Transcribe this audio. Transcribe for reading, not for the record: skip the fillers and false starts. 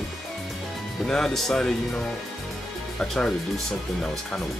But now I decided, you know, I tried to do something that was kind of